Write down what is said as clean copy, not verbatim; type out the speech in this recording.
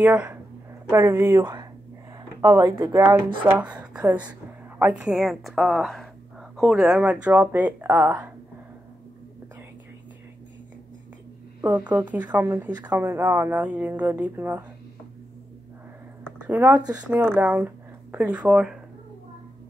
Here, better view of like the ground and stuff, because I can't hold it. I might drop it. Look, look, he's coming, he's coming. Oh no, he didn't go deep enough. So we knocked the snail down pretty far.